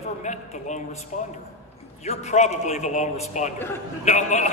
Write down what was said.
Never met the lone responder. You're probably the lone responder. No,